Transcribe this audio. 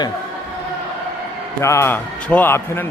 야, 저 앞에는.